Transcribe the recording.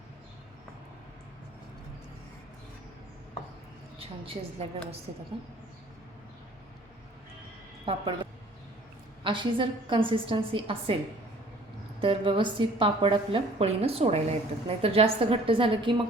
छान शिजलं व्यवस्थित आता पापड. अशी जर कन्सिस्टन्सी असेल तर व्यवस्थित पापड आपल्या पळीनं सोडायला येतात, नाहीतर जास्त घट्ट झालं की मग.